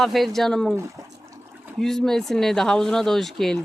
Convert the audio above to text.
Canımın yüzmesine de havuzuna da hoş geldin.